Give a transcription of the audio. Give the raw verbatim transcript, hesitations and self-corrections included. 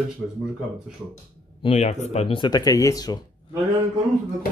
Женщиною, з мужиками, це що? Ну як спать? Ну це таке є, що. Ну я не кажу, що.